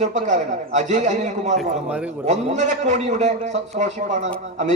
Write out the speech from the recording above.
ചെറുപ്പക്കാരൻ അജയ് അനിൽകുമാർ 1.5 കോടിയുടെ സ്കോളർഷിപ്പാണ്.